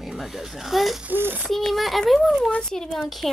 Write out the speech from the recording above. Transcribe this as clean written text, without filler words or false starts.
Mima does not. But see, Mima, everyone wants you to be on camera.